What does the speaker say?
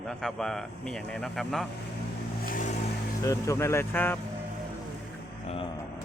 นะครับว่ามีอย่างไรเนาะครับเนาะ เชิญชมได้เลยครับ